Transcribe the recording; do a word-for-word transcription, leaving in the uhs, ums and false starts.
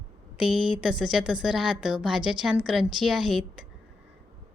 ते तसंच्या तसं राहतं. भाज्या छान क्रंची आहेत.